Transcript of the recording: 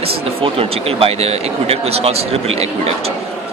This is the fourth ventricle by the aqueduct, which is called cerebral aqueduct.